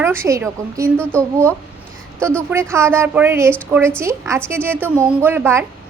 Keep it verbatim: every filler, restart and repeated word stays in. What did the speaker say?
সেই রকম, কিন্তু তবুও তো দুপুরে খাওয়া দাওয়ার পরে রেস্ট করেছি। আজকে যেহেতু মঙ্গলবার।